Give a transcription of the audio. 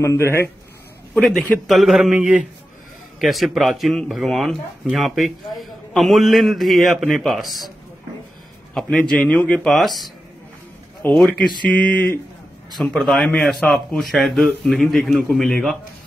मंदिर है। और ये देखिए तलघर में ये कैसे प्राचीन भगवान यहाँ पे अमूल्य निधि है अपने पास, अपने जैनियों के पास। और किसी संप्रदाय में ऐसा आपको शायद नहीं देखने को मिलेगा।